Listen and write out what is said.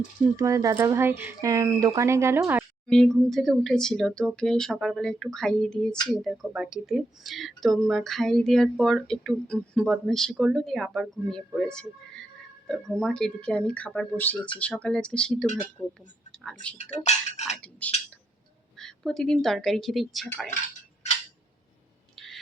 তোমাদের দাদাভাই দোকানে গেল। আর মেয়ে ঘুম থেকে উঠেছিল, তো ওকে সকালবেলা একটু খাইয়ে দিয়েছি, দেখো বাটিতে। তো খাইয়ে দেওয়ার পর একটু বদমাইশি করলো, দিয়ে আবার ঘুমিয়ে পড়েছে। তো ঘুমাক, এদিকে আমি খাবার বসিয়েছি। সকালে আজকে সিদ্ধ ভাত করবো, আলু সিদ্ধ আর ডিম সিদ্ধ। প্রতিদিন তরকারি খেতে ইচ্ছা করে না।